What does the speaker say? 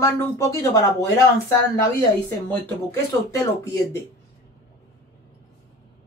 Un poquito para poder avanzar en la vida, dice el muerto, porque eso usted lo pierde.